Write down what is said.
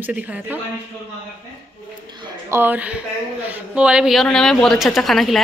से दिखाया था। और वो वाले भैया उन्होंने हमें बहुत अच्छा अच्छा खाना खिलाया।